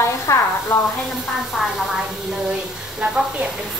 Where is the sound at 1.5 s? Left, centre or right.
Centre.